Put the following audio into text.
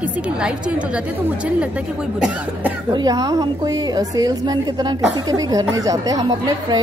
किसी की life change हो जाती है तो मुझे नहीं लगता कि कोई बुरी बात है। और यहाँ हम कोई सेल्समैन की तरह किसी के भी घर नहीं जाते, हम अपने फ्रेंड।